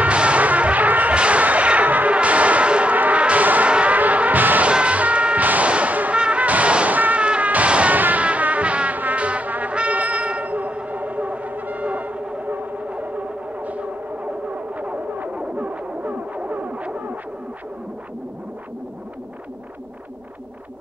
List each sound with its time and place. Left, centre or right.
0.0 s music: right
1.1 s music: right
2.1 s brass instrument: right
3.6 s music: right
4.6 s music: right
5.7 s a sound: right
6.2 s music: right
7.9 s music: right
8.9 s insect: right
10.8 s music: right